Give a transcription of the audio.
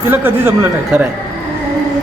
तिला कधी जमलं नाही. खरं आहे.